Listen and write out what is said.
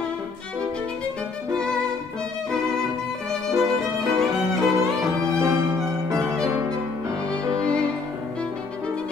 (no speech)